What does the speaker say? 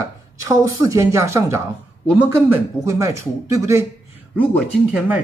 超市间价上涨，我们根本不会卖出，对不对？如果今天卖。